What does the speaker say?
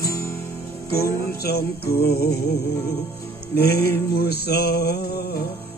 Kum 90 nei musa.